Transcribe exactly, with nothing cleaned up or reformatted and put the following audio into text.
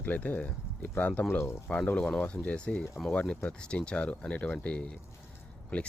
అట్లయితే ఈ ప్రాంతంలో పాండవులు వనవాసం చేసి అమ్మవారిని ప్రతిష్ఠించారు అనేటువంటి ఫ్లెక్సీ.